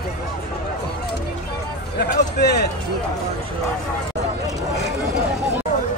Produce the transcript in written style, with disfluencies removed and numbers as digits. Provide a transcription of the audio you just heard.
يا حبي.